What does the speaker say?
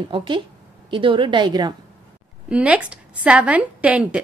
Okay, இது ஒரு diagram. Next 7 tent.